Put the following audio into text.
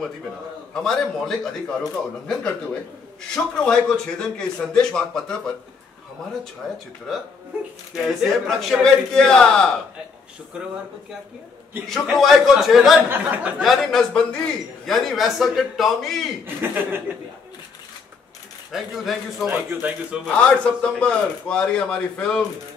अनुमति बिना हमारे मौलिक अधिकारों का उल्लंघन करते हुए शुक्रवाही को छेदन के संदेशवाहक पत्र पर हमारा छाया चित्र कैसे प्रक्षेपित किया? शुक्रवार को क्या किया? शुक्रवार को छेदन यानी नसबंदी यानी vasectomy. Thank you, thank you so much. Thank you, thank you so much. 8 सितंबर कुंवारी हमारी फिल्म।